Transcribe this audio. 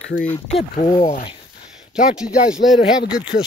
Creed. Good boy. Talk to you guys later. Have a good Christmas.